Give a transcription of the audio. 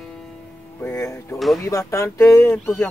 Pues yo lo vi bastante entusiasmado.